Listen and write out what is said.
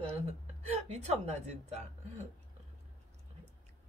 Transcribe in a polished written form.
미쳤나 진짜.